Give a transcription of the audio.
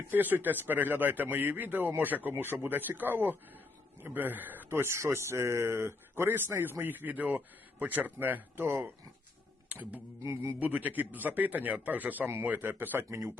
Підписуйтесь, переглядайте мої відео, може, кому що буде цікаво, хтось щось корисне із моїх відео почерпне, то будуть які запитання, так же само можете писати мені в